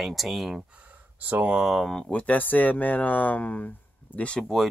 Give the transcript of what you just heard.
Team. So with that said, man, this your boy.